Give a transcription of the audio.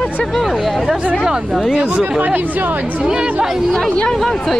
Potrzebuję, dobrze wygląda. No jest super. Pani wziąć. Nie, ja mam co.